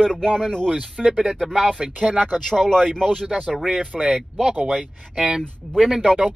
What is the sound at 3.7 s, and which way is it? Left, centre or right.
Speech, right.